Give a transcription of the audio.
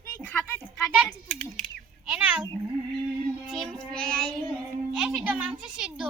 এই খাতা কাটা আছে তো দিবি। এ নাও। চিমস এই সিদ্ধ মাংস সিদ্ধ।